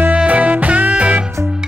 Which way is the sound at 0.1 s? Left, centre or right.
Right.